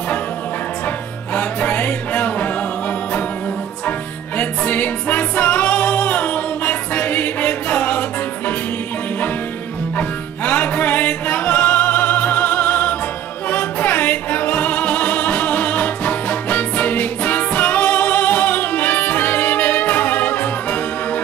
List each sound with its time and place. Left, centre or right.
1.3 s music: left
4.4 s music: left
9.9 s music: left